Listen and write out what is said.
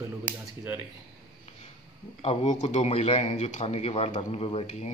पहलुओं पर जांच की जा रही है। अब वो दो महिलाएं हैं जो थाने के बाहर धरने पर बैठी हैं।